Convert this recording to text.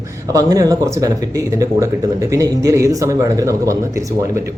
അപ്പോൾ അങ്ങനെയുള്ള കുറച്ച് ബെനിഫിറ്റ് ഇതിന്റെ കൂടെ കിട്ടുന്നുണ്ട്. പിന്നെ ഇന്ത്യയിൽ ഏത് സമയം വേണമെങ്കിലും നമുക്ക് വന്ന് തിരിച്ചു പോകാനും പറ്റും.